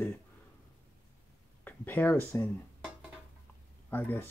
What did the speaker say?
The comparison, I guess.